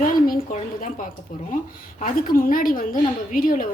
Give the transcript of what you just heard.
இறால் மீன் குழம்பு தான் பார்க்க போகிறோம். அதுக்கு முன்னாடி வந்து நம்ம வீடியோவில்.